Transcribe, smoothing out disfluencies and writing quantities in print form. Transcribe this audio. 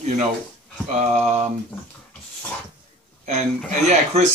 You know, and yeah, Chris.